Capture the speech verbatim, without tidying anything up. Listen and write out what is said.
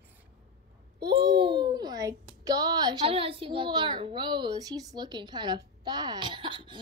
Oh my gosh. How did I see full art Rose? He's looking kind of fat.